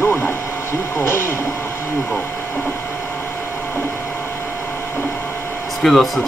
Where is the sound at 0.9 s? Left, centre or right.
Left.